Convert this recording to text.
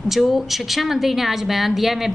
जो शिक्षा मंत्री ने आज बयान दिया, मैं।